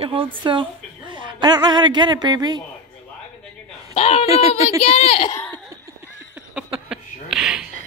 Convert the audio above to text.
Hold still. I don't know how to get it, baby. I don't know if I get it.